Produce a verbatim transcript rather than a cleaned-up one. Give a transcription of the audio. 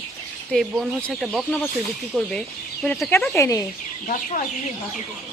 তো এই বোন হচ্ছে একটা বকনা বাছুর বিক্রি করবে। বোন, একটা কেদা কেনে?